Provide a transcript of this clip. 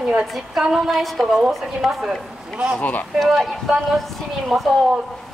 には実感のない人が多すぎます。そうだ。これは一般の市民もそう。